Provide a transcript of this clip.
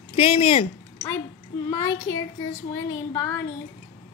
Damien. My character's winning, Bonnie.